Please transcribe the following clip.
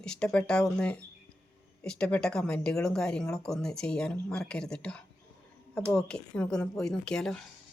ഇഷ്ടപ്പെട്ട കമൻറ്റുകളും കാര്യങ്ങളൊക്കെ ഒന്ന് ചെയ്യാനും മറക്കരുത് കേട്ടോ. അപ്പോൾ ഓക്കെ, നമുക്കൊന്ന് പോയി നോക്കിയാലോ.